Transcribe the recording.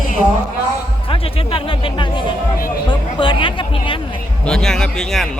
เขาจะจุดบั้งนั้นเป็นบั้งที่หนึ่งเปิดงานกับปิดงานเลย เปิดงานครับปิดงาน